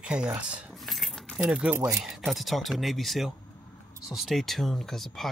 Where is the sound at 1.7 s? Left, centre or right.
Right.